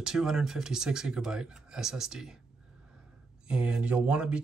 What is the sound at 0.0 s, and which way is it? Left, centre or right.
Speech, centre.